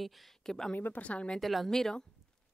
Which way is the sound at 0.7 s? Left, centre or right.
Left.